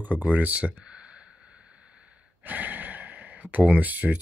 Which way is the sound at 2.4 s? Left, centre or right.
Right.